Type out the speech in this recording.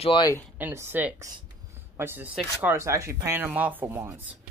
Joy in the 6, which the 6 car is actually paying them off for once.